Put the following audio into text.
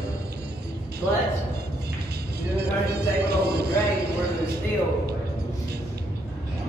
Clutch. Turning the table over the dragon, working the steel.